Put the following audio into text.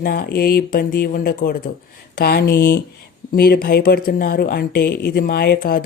ఏ ఇబ్బంది ఉండకూడదు. కానీ మీరు భయపడుతున్నారు అంటే ఇది మాయ కాదు.